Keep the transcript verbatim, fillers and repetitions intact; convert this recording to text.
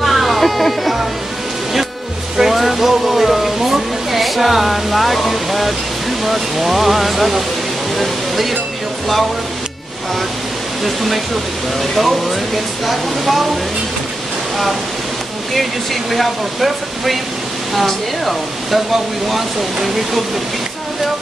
Um, just to stretch the dough a little bit more. Okay. Shine like you had too much wine. A little bit of flour, uh, just to make sure that the dough doesn't get stuck on the bottom. Um, so here you see we have our perfect rim. Um, Ew. That's what we want. So when we cook the pizza in the oven,